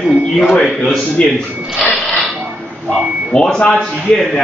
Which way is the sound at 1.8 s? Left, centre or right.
Left.